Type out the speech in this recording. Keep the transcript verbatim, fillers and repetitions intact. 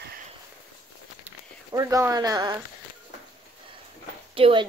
We're gonna do a